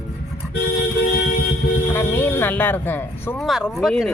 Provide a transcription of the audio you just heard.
ஆனால் மீன் நல்லா இருக்கும். சும்மா ரொம்ப.